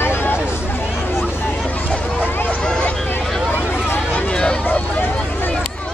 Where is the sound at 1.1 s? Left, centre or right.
Left.